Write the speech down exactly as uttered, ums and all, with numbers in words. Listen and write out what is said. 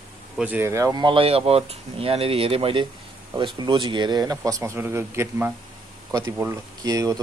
खोजेर हेरेँ। अब मलाई अब यहाँनिर हेरेँ मैले, अब यसको लोजिक हेरेँ होइन, फर्स्ट मोस्फेटको गेटमा कति भोल्ट के हो त।